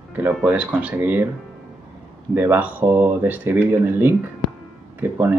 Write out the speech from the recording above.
Que lo puedes conseguir debajo de este vídeo en el link que pone.